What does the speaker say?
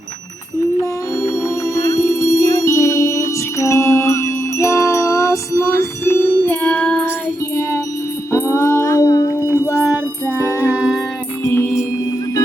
Небі зірничка ясно сіяє, а у вертепі.